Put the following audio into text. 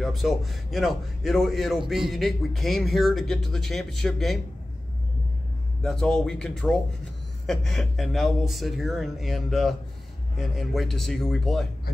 So, you know, it'll be unique. We came here to get to the championship game. That's all we control. And now we'll sit here and wait to see who we play.